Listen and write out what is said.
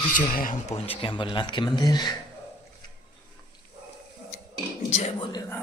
जो है हम पहुंच चुके हैं भोलेनाथ के मंदिर। जय भोलेनाथ।